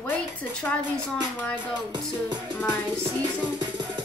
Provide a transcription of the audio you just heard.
Wait to try these on when I go to my season.